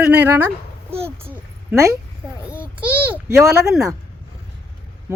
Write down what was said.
नाही राहणार? नाही यावं लागेल ना.